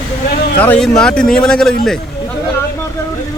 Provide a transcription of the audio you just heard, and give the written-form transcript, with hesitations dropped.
സാറേ, ഈ നാട്ടിൽ നിയമലംഘനം ഇല്ലേ?